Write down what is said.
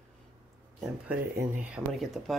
And put it in. I'm going to get the butter.